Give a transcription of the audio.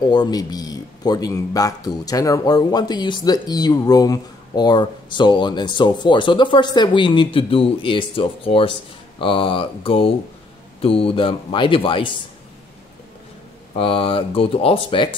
Or maybe porting back to ChinaROM, or want to use the EU ROM, or so on and so forth. So the first step we need to do is to, of course, go to the My Device, go to All Specs.